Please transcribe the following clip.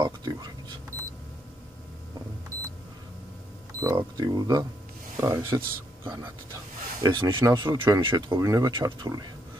აქტიურებთ. გააქტიურდა და ესეც განათდა. ეს ნიშნავს, რომ ჩვენი შეტყობინება ჩართულია.